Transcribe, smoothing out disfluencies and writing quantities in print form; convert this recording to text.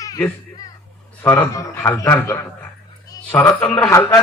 ଯେ ଶରତ ହାଲଦାରଙ୍କ କଥା। ଶରତଚନ୍ଦ୍ର ହାଲଦାର।